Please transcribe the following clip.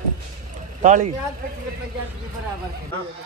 ताली।